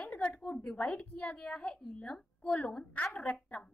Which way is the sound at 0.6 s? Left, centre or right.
Centre.